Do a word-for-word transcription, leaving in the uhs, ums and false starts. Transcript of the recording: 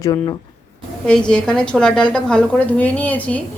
জন্য। এই যে এখানে ছোলার ডালটা ভালো করে ধুয়ে নিয়েছি।